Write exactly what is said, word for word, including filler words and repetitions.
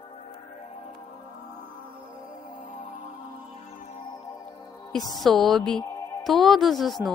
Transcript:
E sob todos os